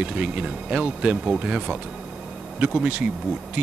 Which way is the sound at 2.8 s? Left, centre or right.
Right.